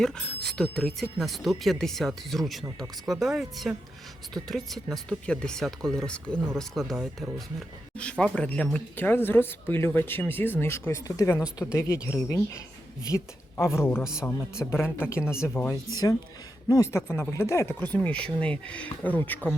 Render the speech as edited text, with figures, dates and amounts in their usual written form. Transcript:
130 на 150. Зручно так складається. 130 на 150, коли розкладаєте розмір. Швабра для миття з розпилювачем зі знижкою 199 гривень від Аврора саме. Це бренд так і називається. Ну, ось так вона виглядає. Я так розумію, що в неї ручка.